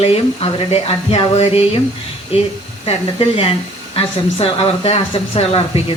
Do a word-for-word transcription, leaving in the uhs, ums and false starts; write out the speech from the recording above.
അവരുടെ അധ്യാപകരെയും ഈ തരുണത്തിൽ ഞാൻ ആശംസ അവർക്ക് ആശംസകൾ അർപ്പിക്കുന്നു.